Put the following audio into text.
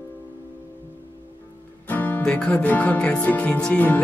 देखो देखो कैसी खींची।